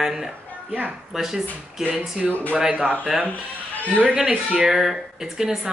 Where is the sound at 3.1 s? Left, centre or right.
Centre.